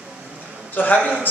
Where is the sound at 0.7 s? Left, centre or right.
Left.